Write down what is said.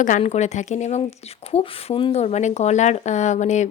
গান করে থাকেন এবং খুব সুন্দর মানে গলার মানে।